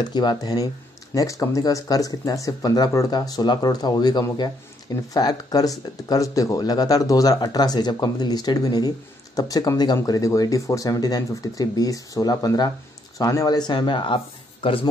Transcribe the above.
की बात है नहीं। नेक्स्ट, कंपनी का कर्ज कितना है? सिर्फ 15 करोड़ का, 16 करोड़ था वो भी कम हो गया। इनफैक्ट कर्ज देखो लगातार 2018 से जब कंपनी लिस्टेड भी नहीं थी तब से कंपनी कम करे। देखो 84, 79, 53, 20, 16, 15। सो आने वाले समय में आप कर्ज।